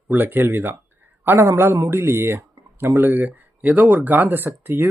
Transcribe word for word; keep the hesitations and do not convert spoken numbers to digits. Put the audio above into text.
உள்ள கேள்வி தான். ஆனால் நம்மளால் முடியலையே, நம்மளுக்கு ஏதோ ஒரு காந்த சக்தி.